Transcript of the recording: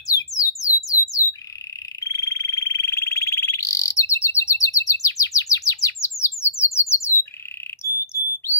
(no speech)